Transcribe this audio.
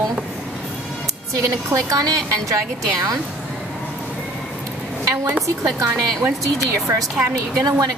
So you're going to click on it and drag it down. And once you click on it, once you do your first cabinet, you're going to want to